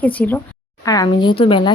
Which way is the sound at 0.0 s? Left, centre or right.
Centre.